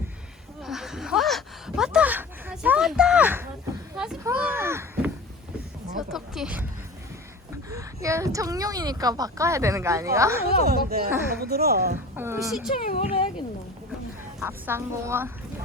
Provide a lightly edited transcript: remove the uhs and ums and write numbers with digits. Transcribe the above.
아, 왔다! 나왔다! 와, 저 토끼. 야, 청룡이니까 바꿔야 되는 거 아니야? 근데 너무 들어. 시청에 걸어야겠노. 앞산공원.